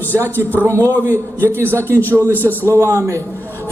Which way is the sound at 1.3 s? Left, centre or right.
Right.